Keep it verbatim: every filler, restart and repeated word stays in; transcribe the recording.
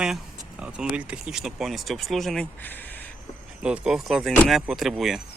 Автомобіль технічно повністю обслужений, додаткових вкладень не потребує.